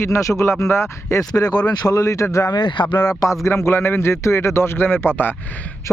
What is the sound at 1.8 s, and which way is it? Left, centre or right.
Speech, left.